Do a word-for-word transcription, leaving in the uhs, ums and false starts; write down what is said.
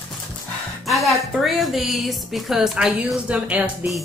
I got three of these because I use them as the